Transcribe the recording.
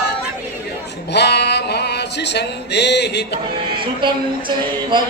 శుభామాశిషం దేహి సుతం చైవ.